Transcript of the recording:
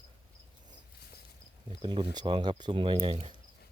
นี่เป็นรุ่นสองครับซุ่มหน่วยใหญ่